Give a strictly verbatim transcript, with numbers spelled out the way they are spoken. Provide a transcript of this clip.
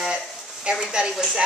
Everybody was